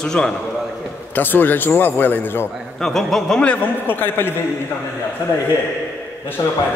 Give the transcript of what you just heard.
Sujona. Tá suja, a gente não lavou ela ainda, João. Não, vamos colocar ele pra ele ver entrar dentro dela. Sai daí, Rê. Deixa meu pai.